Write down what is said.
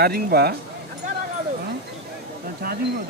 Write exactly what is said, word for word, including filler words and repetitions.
Charging బా. Charging.